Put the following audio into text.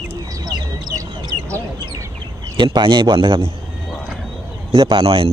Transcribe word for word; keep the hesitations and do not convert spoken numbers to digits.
เห็นปลาใหญ่บ่อนไหมครับนี่ มีแต่ปลาน้อย